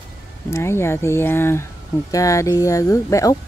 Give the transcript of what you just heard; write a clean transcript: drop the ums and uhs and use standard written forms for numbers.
Nãy giờ thì đi rước bé Út.